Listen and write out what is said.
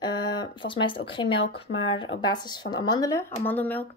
Volgens mij is het ook geen melk, maar op basis van amandelen, amandelmelk.